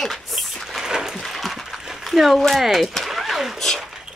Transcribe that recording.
No way. Ouch.